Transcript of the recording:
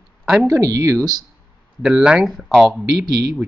I'm going to use the length of BP, which